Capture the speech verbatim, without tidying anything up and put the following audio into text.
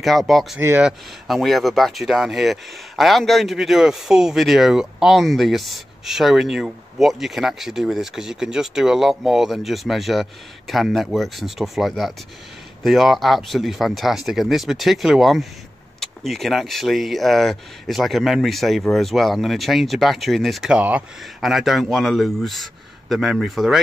Out box here, and we have a battery down here. I am going to be doing a full video on this, showing you what you can actually do with this, because you can just do a lot more than just measure C A N networks and stuff like that. They are absolutely fantastic, and this particular one, you can actually, uh, it's like a memory saver as well. I'm gonna change the battery in this car, and I don't wanna lose the memory for the